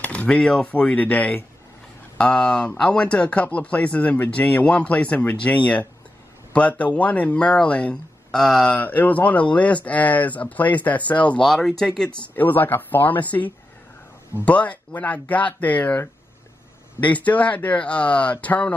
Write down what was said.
Video for you today. I went to a couple of places in Virginia. One place in Virginia, but the one in Maryland, it was on a list as a place that sells lottery tickets. It was like a pharmacy. But when I got there, they still had their terminal.